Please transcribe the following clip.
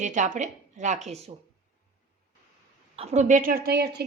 રીતે આપણે રાખીશું. આપણું બેટર તૈયાર થઈ.